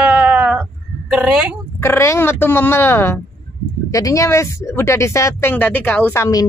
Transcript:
Kering. Kering metu memel. Jadinya wes udah disetting, tadi gak usah.